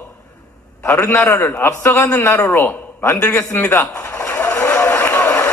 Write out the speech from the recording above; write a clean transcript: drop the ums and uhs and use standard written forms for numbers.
다른 나라를 앞서가는 나라로 만들겠습니다.